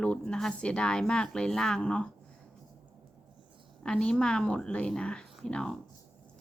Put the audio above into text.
ลุดนะคะ เสียดายมากเลยล่างเนาะ อันนี้มาหมดเลยนะพี่น้อง